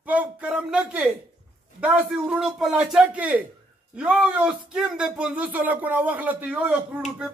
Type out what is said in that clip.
په کرمنه کې، داسې ورونو په لاچه کې یو یو سکیم د 500 لکونه واخله ته یو یو کروړ روپۍ.